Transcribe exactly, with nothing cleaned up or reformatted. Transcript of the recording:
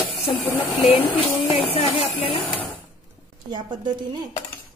संपूर्ण प्लेन फिरवून घ्यायचं आहे आपल्याला या पद्धतीने.